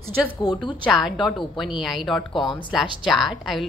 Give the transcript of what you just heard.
So just go to chat.openai.com/chat. I will